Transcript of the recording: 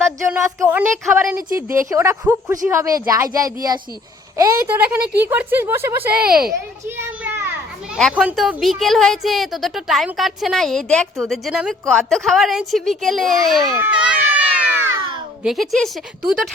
তার জন্য আজকে অনেক খাবার এনেছি, দেখে ওরা খুব খুশি হবে। যাই যাই দিয়ে আসি। এই তোরা এখানে কি করছিস বসে বসে? এখন তো বিকেল হয়েছে, তোদের তো টাইম কাটছে না। এই দেখ তোদের জন্য আমি কত খাবার এনেছি বিকেলে, দেখেছিস? তুই তো।